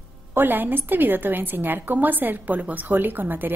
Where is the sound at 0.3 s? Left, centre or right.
Right.